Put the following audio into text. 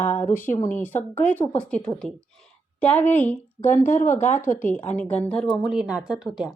ऋषीमुनी सगळेच उपस्थित होते. त्यावेळी गंधर्व गात होते आणि गंधर्व मुली नाचत होत्या.